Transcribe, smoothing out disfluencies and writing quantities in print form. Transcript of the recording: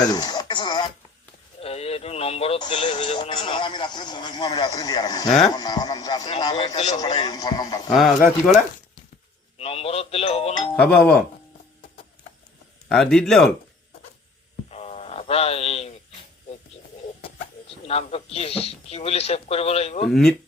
যাব। এইটো নম্বৰত দিলে হৈ যাব নহয় ন? আমি রাত্রে দিয়ার আমি। হ্যাঁ? রাত্রে নাম এটা সব ফোন নম্বর। অঁ, কি ক'লে? নম্বৰত দিলে হ'ব না? হ'ব, আৰু দি দিলে হ'ল। আপোনাৰ এই নামটো কি কি বুলি ছেভ কৰিব লাগিব?